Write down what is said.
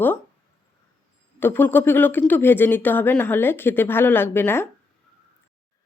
তো ফুলকপিগুলো কিন্তু ভেজে নিতে হবে, নাহলে খেতে ভালো লাগবে না।